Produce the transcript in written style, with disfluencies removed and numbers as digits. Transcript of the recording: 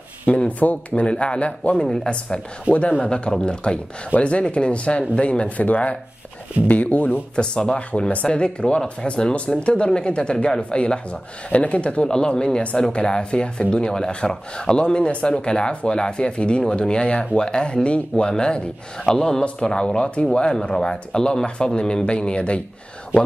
من فوق، من الأعلى ومن الأسفل، وده ما ذكره ابن القيم. ولذلك الإنسان دايما في دعاء بيقولوا في الصباح والمساء، ذكر ورد في حصن المسلم، تقدر انك انت ترجع له في اي لحظة، انك انت تقول اللهم اني أسألك العافية في الدنيا والآخرة، اللهم اني أسألك العفو والعافية في ديني ودنياي وأهلي ومالي، اللهم استر عوراتي وامن روعاتي، اللهم احفظني من بين يدي.